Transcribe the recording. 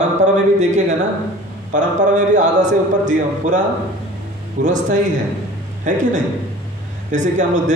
परंपरा में भी देखेगा ना, परंपरा में भी आधा से ऊपर पूरा गृहस्थ ही है कि नहीं? जैसे कि हम लोग।